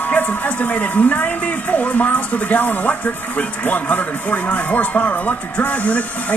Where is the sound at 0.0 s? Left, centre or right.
Left.